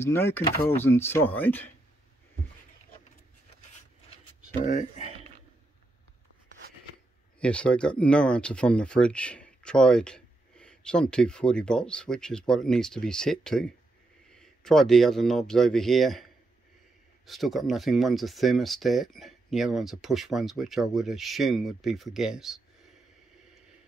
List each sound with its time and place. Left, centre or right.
0.0 s speech: centre
4.6 s speech: left
7.3 s speech: centre
17.3 s speech: centre